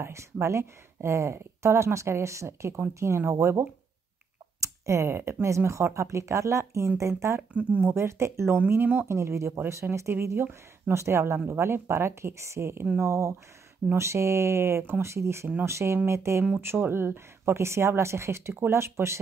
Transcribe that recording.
¿Vale? Todas las mascarillas que contienen huevo, es mejor aplicarla e intentar moverte lo mínimo en el vídeo. Por eso en este vídeo no estoy hablando, ¿vale? Para que no se, ¿cómo se dice? No se mete mucho, porque si hablas y gesticulas, pues.